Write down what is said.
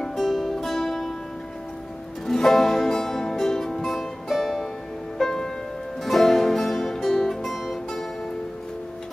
(no speech)